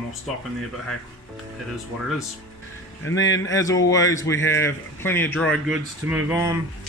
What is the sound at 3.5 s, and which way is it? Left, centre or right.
A man's voice, centre.